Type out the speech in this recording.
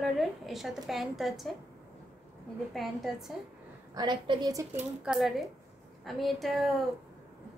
কালারের, এর সাথে প্যান্ট আছে, এই যে প্যান্ট আছে। আর একটা দিয়েছে পিঙ্ক কালারের। আমি এটা